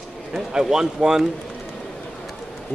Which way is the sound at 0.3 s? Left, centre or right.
Centre.